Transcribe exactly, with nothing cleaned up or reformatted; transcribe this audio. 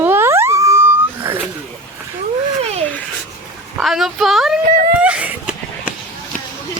அங்க பாருங்க.